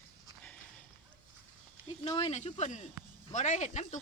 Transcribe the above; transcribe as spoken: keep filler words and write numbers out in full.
นิดน้อยนะชุบเพิ่นบ่ได้เฮ็ดน้ำตุ